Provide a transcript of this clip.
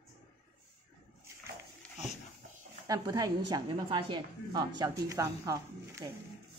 好，但不太影响，有没有发现？好，小地方哈，对。